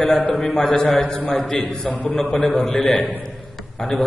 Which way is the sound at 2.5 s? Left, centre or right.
Centre.